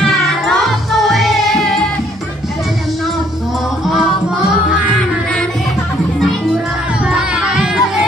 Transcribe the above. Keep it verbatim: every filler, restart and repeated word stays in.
Karo kowe gelem nampa apa anane ora bakal.